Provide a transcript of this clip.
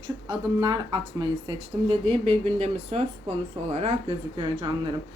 Küçük adımlar atmayı seçtim dediği bir gündemi söz konusu olarak gözüküyor canlarım.